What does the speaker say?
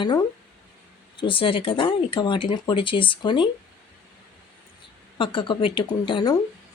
చూసారు కదా, ఇక వాటిని పొడి చేసుకొని పక్కకు పెట్టుకుంటాను.